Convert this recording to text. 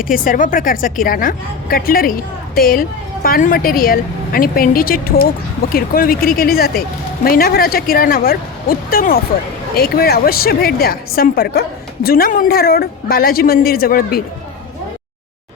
येथे सर्व प्रकारचा किराणा, कटलरी, तेल, पान मटेरियल आणि पेंडीचे ठोक व किरकोळ विक्री केली जाते. महिनाभराच्या किराणावर उत्तम ऑफर. एक वेळ अवश्य भेट द्या. संपर्क: जुना मुंढा रोड, बालाजी मंदिर जवळ, बीड.